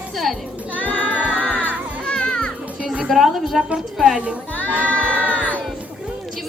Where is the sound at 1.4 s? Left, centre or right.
Left.